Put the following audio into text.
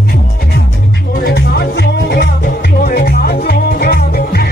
कोई खास होगा, कोई खास होगा।